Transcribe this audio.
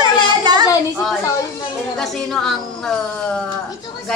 Jenny, si Kung sino ang.